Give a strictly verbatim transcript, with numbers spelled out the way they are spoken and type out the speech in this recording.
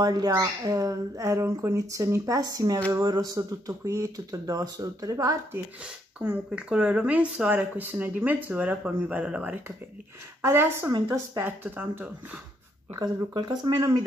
Voglia, eh, ero in condizioni pessime, avevo il rosso tutto qui, tutto addosso, tutte le parti. Comunque il colore l'ho messo, ora è questione di mezz'ora, poi mi vado a lavare i capelli. Adesso mentre aspetto, tanto qualcosa più qualcosa meno, mi